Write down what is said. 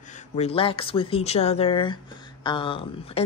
relax with each other. And